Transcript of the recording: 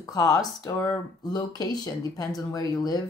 Cost or location, depends on where you live.